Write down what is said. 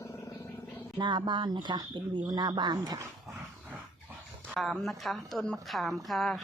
หน้าบ้านนะคะ เป็นวิวหน้าบ้านค่ะ ขามนะคะ ต้นมะขามค่ะ